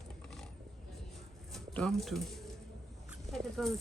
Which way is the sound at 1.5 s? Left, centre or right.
Centre.